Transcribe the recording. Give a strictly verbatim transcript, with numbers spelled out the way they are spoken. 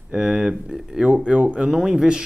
É, eu, eu, eu não